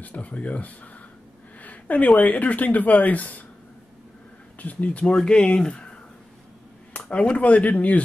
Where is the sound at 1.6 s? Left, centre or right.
Left.